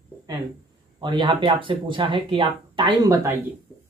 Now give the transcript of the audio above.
N। और यहाँ पे आपसे पूछा है कि आप टाइम बताइए।